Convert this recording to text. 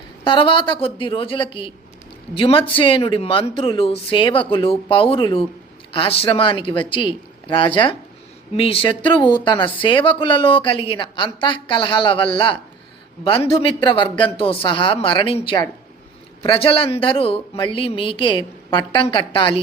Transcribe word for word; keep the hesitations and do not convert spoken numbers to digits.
తర్వాత కొద్ది రోజులకి ద్యుమత్సేనుడి మంత్రులు, సేవకులు, పౌరులు ఆశ్రమానికి వచ్చి, రాజా, మీ శత్రువు తన సేవకులలో కలిగిన అంతఃకలహల వల్ల బంధుమిత్ర వర్గంతో సహా మరణించాడు. ప్రజలందరూ మళ్ళీ మీకే పట్టం కట్టాలి.